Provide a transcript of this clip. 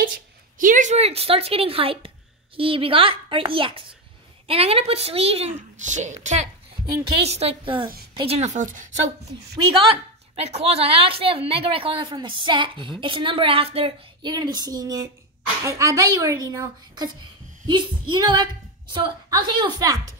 Here's where it starts getting hype. Here we got our EX. And I'm gonna put sleeves in case like the page enough floats. So we got Rayquaza. I actually have Mega Rayquaza from the set. It's a number after. You're gonna be seeing it. I bet you already know. Because you know what? So I'll tell you a fact.